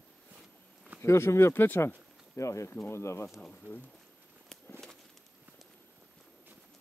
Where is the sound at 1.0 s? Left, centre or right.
Left.